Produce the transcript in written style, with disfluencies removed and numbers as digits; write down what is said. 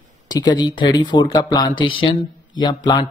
ठीक है जी। 34 का प्लांटेशन या।